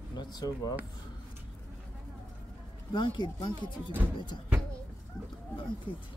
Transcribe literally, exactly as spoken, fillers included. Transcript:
Not so rough. Bank it, bank it, it will be better. Bank it.